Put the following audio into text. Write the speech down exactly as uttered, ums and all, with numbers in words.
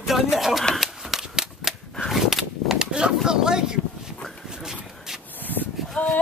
Done now. I like you.